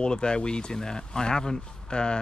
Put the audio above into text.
All of their weeds in there. I haven't